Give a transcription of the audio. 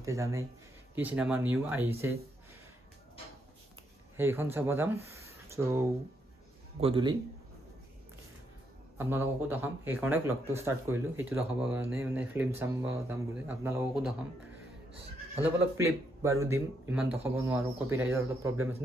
জানেই কি cinema new আহিছে, সেইখন চাব যাম। চ' গধূলি আপোনালোককো দেখাম, সেইকাৰণে ভ্লগটো ষ্টাৰ্ট কৰিলোঁ, সেইটো দেখাবৰ কাৰণে, মানে ফিল্ম চাব যাম বুলি। আপোনালোককো দেখাম, অলপ অলপ ক্লিপ বাৰু দিম, ইমান দেখাব নোৱাৰোঁ, কপিৰাইটৰ অলপ প্ৰব্লেম আছে।